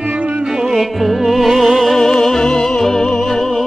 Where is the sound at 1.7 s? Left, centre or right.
Centre; by 3.4 s left.